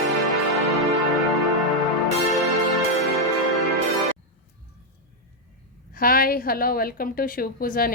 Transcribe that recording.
Hi, hello, welcome to Shivapuja.